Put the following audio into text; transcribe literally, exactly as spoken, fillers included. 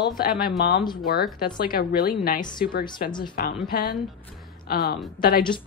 At my mom's work, that's like a really nice, super expensive fountain pen um, that I just